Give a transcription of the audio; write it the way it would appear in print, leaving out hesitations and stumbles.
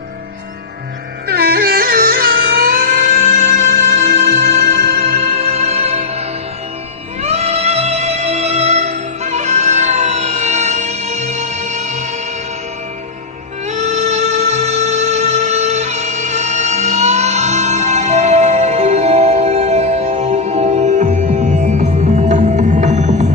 (no speech)